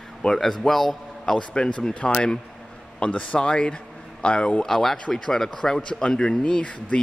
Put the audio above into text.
But as well, I'll spend some time on the side. I'll actually try to crouch underneath the